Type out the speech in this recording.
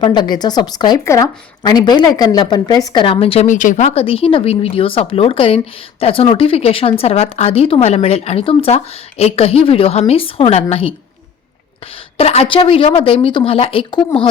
पण लगेच सबस्क्राईब करा आणि बेल आयकनला पण प्रेस करा, म्हणजे मी जेव्हा कधीही नवीन व्हिडिओज अपलोड करेन त्याचं नोटिफिकेशन सर्वात आधी तुम्हाला मिळेल आणि तुमचा एकही व्हिडिओ हा मिस होणार नाही. तर आजच्या व्हिडिओमध्ये मी तुम्हाला एक खूप